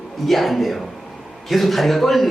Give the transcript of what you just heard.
이게 안 돼요. 계속 다리가 떨리는.